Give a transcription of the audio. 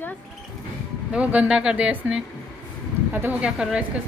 देखो गंदा कर दिया इसने। हाँ देखो क्या कर रहा है इसके।